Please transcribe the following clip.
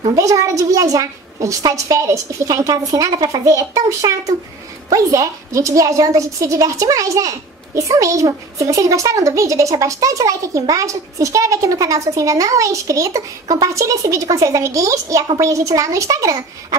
Não vejo a hora de viajar. A gente tá de férias e ficar em casa sem nada pra fazer é tão chato. Pois é, a gente viajando a gente se diverte mais, né? Isso mesmo. Se vocês gostaram do vídeo, deixa bastante like aqui embaixo, se inscreve aqui no canal se você ainda não é inscrito, compartilha esse vídeo com seus amiguinhos e acompanha a gente lá no Instagram.